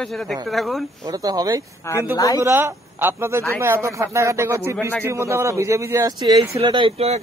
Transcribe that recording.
সেটা দেখতে থাকুন। ওটা তো হবেই, কিন্তু বন্ধুরা আপনাদের জন্য এত খাটনাখাটি করছি, বৃষ্টির মধ্যে আমরা ভিজে ভিজে আসছি। এই ছেলেটা একটু আগে।